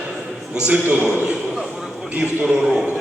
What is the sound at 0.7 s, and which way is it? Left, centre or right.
Speech, right.